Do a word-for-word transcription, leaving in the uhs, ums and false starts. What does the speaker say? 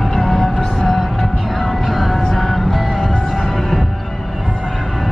Every second count, 'cause I miss you.